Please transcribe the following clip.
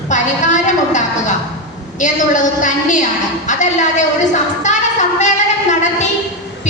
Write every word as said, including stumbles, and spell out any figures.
പരിഹാരമുണ്ടാക്കുക എന്നുള്ളത് തന്നെയാണ്. അതല്ലാതെ ഒരു സംസ്ഥാന സമ്മേളനം നടത്തി.